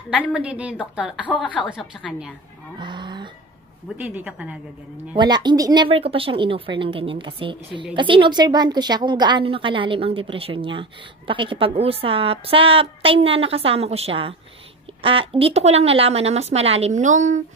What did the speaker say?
Dali mo din yung doktor. Ako kakausap sa kanya. Oh. Ah, Buti hindi ka pa nagaganon niya. Wala, hindi, never ko pa siyang inoffer ng ganyan kasi. Kasi inoobserbahan ko siya kung gaano nakalalim ang depression niya. Pakikipag-usap. Sa time na nakasama ko siya, dito ko lang nalaman na mas malalim nung